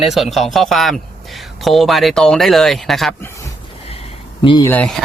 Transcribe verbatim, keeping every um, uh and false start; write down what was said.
ในส่วนของข้อความ โทรมาโดยตรงได้เลยนะครับ นี่เลย